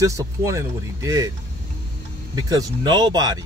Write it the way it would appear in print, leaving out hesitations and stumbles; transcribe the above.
Disappointed in what he did because nobody.